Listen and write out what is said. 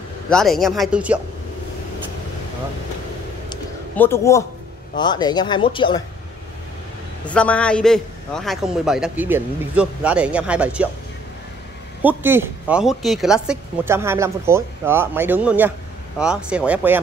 Giá để anh em 24 triệu. Đó. Motoworld đó, để anh em 21 triệu này. Yamaha IB đó, 2017 đăng ký biển Bình Dương, giá để anh em 27 triệu. Husky đó, Husky Classic 125 phân khối đó, máy đứng luôn nha. Đó, xe của FQM.